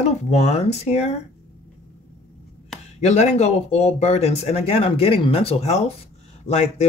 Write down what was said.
Of Wands here. You're letting go of all burdens. And again, I'm getting mental health. Like